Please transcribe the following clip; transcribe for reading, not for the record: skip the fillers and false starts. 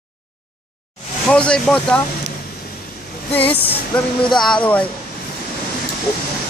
Jose Bota. This, let me move that out of the way.